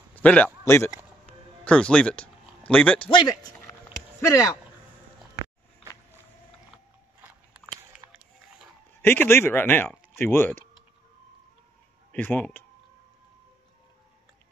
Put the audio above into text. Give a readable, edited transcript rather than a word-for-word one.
Spit it out. Leave it. Cruz, leave it. Leave it. Leave it. Spit it out. He could leave it right now if he would. He won't.